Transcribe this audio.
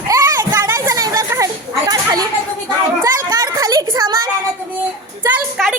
ए, काढायचं नाही. जर काढ, काढ खाली. चल, काढ खाली सामान. चल, काढ.